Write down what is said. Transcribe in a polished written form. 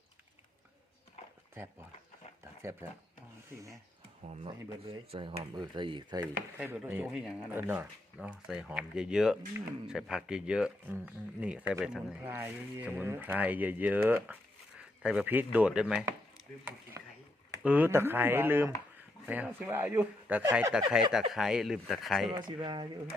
แซ่บบ่ ตาแซ่บแล้ว อ๋อ สิแม่ หอมเนาะ ใส่ให้เบิดเลย ใส่หอม เออ ใส่อีก ใส่อีก ใส่เบิดเลย นี่ โจ้ให้หยังอะนะ เออ เนาะ เนาะ ใส่หอมเยอะๆ ใส่ผักเยอะๆ นี่ใส่ไปทางไหน สมุนไพรเยอะๆ สมุนไพรเยอะๆ ใส่แบบพริกโดดได้ไหม ลืมหัวขิงไคร้ เออ ตะไคร้ ลืม ไปเอา สิว่าอยู่ ตะไคร้ ตะไคร้ ตะไคร้ ลืมตะไคร้ สิว่าอยู่